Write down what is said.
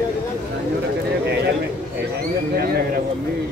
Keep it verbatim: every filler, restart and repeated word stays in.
Ella me, ella me grabó a mí.